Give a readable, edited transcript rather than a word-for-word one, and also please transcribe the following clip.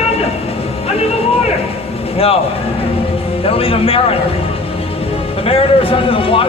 Under the water! No. That'll be the Mariner. The Mariner is under the water.